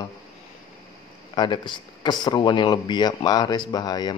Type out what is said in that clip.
ada keseruan yang lebih ya. Mahrez bahaya.